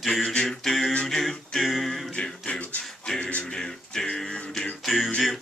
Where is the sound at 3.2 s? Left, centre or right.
Left.